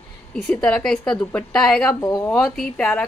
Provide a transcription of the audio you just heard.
इसी तरह का इसका दुपट्टा आएगा, बहुत ही प्यारा।